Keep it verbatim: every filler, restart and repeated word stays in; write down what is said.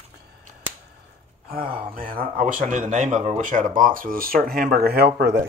Oh man, I, I wish I knew the name of it. I wish I had a box. But there's a certain Hamburger Helper that